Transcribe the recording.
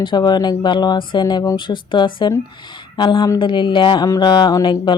সবাই অনেক ভালো আছেন এবং সুস্থ আছেন। আলহামদুলিল্লাহ, আমরা অনেক ভালো।